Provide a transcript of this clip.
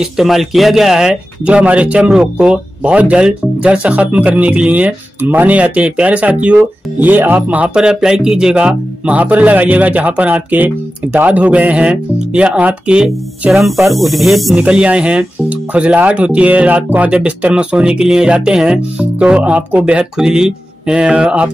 इस्तेमाल किया गया है, जो हमारे चर्म रोग को बहुत जल्द जड़ से ख़त्म करने के लिए माने जाते हैं। प्यारे साथियों, ये आप वहाँ पर अप्लाई कीजिएगा, वहाँ पर लगाइएगा जहाँ पर आपके दाद हो गए हैं या आपके चर्म पर उद्भेद निकल आए हैं, खुजलाहट होती है, रात को आप जब बिस्तर में सोने के लिए जाते हैं तो आपको बेहद खुजली आप।